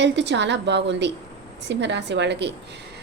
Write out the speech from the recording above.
Health చాలా బాగుంది సింహరాశి వాళ్ళకి.